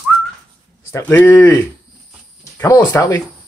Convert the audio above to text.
Stoutley! Come on, Stoutley.